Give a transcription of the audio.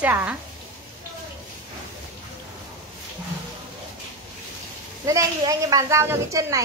Chả. Lên em thì anh ấy bàn giao cho cái chân này.